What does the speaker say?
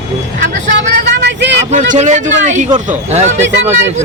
আমরা সবাই জানাইছি। আপনার ছেলে এই দোকানে কি করতো? কোনো বিচার নাই।